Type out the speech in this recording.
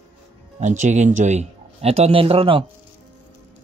Ang Chicken Joy. Ito, Nelron, oh.